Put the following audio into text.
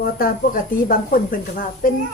ตามปกติบางคนเพิ่นก็ว่าเป็น